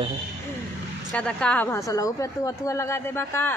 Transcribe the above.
कहता का भाषा लहू पे तू अथुआ लगा देबा का।